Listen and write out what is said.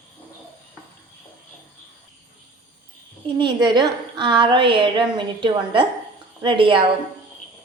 ഇനി ഇതൊരു 6-7 മിനിറ്റ് കൊണ്ട് റെഡിയാവും.